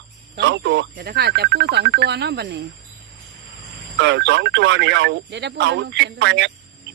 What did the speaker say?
สองตัว เดี๋ยวนะคะจับคู่สองตัวเนาะบัดนี้ เออสองตัวนี่เอา เดี๋ยวได้ปู เอา 18